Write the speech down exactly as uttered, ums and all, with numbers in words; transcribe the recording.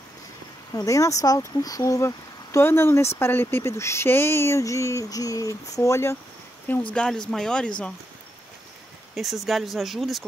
Andei no asfalto com chuva. Tô andando nesse paralelepípedo cheio de, de folha. Tem uns galhos maiores, ó. Esses galhos ajudam.